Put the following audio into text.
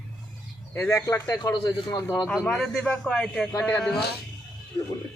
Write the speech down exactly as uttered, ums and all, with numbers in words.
এই যে এক লাখ টাকা খরচ হয়েছে তোমাকে ধরার জন্য। আমারে দিবা কয় টাকা? কয় টাকা দিবা?